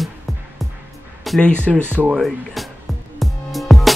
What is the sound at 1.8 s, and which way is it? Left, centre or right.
Speech, right.